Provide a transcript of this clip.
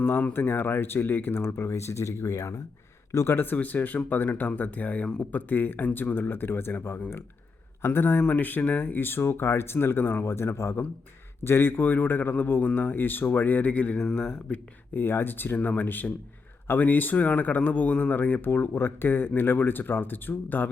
ഒന്നാമത്തെ ഞായറാഴ്ചയിലേക്ക് നമ്മൾ പ്രവേശിച്ചിരിക്കുകയാണ്. ലൂക്കായുടെ സുവിശേഷം 18-ാമത്തെ അധ്യായം 35 മുതലുള്ള തിരുവചന ഭാഗങ്ങൾ. അന്ധനായ മനുഷ്യന് ഈശോ കാഴ്ച നൽകുന്നതാണ് വചനഭാഗം. ജെറിക്കോയിലൂടെ കടന്നു പോകുന്ന ഈശോ വഴിയരികിലിരുന്ന് യാചിച്ചിരുന്ന മനുഷ്യൻ, അവൻ ഈശോയാണ് കടന്നു പോകുന്നതെന്നറിഞ്ഞപ്പോൾ ഉറക്കെ നിലവിളിച്ച് പ്രാർത്ഥിച്ചു.